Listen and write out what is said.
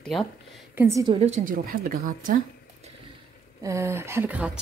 الطياب. كنزيدو عليه وتنديرو بحال الكغاتان، بحال.